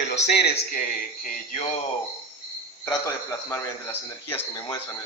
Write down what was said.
Los seres que yo trato de plasmar mediante las energías que me muestran.